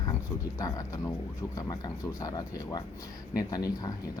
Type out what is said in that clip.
Sucittaṃ attano ujukamakaṃsu, sārathīva nettāni gahetvā.